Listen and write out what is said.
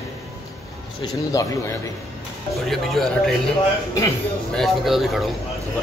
Station में दाखिल हुए हैं अभी। और ये अभी जो है ना ट्रेन में मैं इस वक्त अभी खड़ा हूँ।